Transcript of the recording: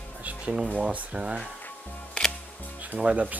Acho que não mostra, né? Acho que não vai dar pra